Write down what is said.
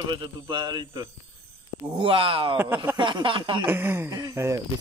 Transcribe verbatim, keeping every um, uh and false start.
Baca tu pajarito. ¡Wow! Eh,